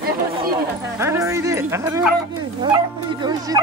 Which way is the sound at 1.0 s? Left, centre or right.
Centre.